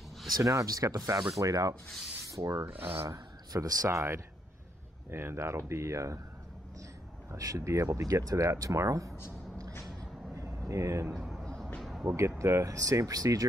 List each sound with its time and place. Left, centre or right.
0.4 s speech: right
1.4 s rub: right
2.2 s speech: right
2.6 s speech: right
3.1 s a man's voice: right
3.9 s speech: right
7.2 s speech: right
10.7 s speech: right
11.1 s a sound: centre
11.4 s music: centre
12.2 s speech: right
12.7 s speech: right